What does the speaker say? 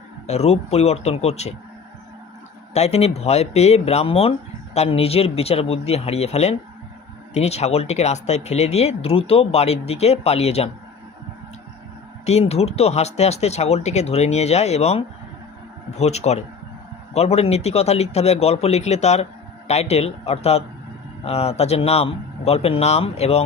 রূপ পরিবর্তন করছে। তাই তিনি ভয় পেয়ে ব্রাহ্মণ তার নিজের বিচার বুদ্ধি হারিয়ে ফেলেন। তিনি ছাগলটিকে রাস্তায় ফেলে দিয়ে দ্রুত বাড়ির দিকে পালিয়ে যান। তিন ধূর্ত হাসতে হাসতে ছাগলটিকে ধরে নিয়ে যায় এবং ভোজ করে। গল্পটির নীতিকথা লিখতে হবে। গল্প লিখলে তার টাইটেল, অর্থাৎ তার যে নাম, গল্পের নাম এবং